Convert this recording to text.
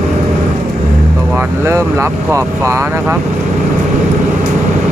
ตะวันเริ่มรับขอบฟ้านะครับ